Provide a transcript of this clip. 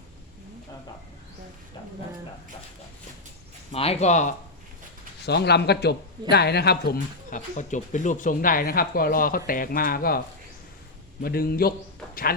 ไม้ก็ สองลำก็จบได้นะครับผมครับก็จบเป็นรูปทรงได้นะครับ ก็รอเขาแตกมาก็ มาดึงยกชั้น